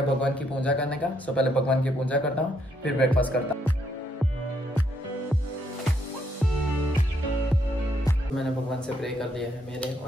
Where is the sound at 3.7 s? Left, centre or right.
Left.